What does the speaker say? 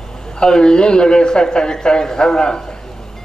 हा विजयनगरचा कारखाना होता.